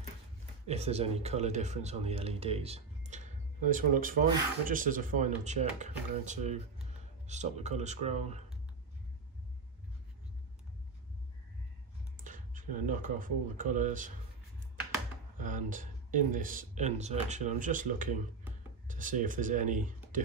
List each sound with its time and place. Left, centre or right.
0.7 s speech: centre
12.2 s speech: centre
15.3 s speech: centre